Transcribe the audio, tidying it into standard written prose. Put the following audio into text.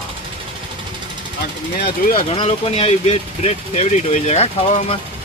આ મેં આ જોયું, આ ઘણા લોકોની આવી બ્રેડ ફેવરિટ હોય છે, હા, ખાવામાં.